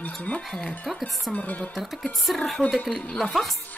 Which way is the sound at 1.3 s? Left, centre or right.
Left.